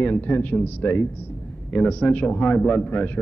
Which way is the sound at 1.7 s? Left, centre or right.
Left.